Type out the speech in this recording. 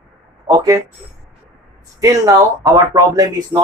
Okay, till now our problem is not.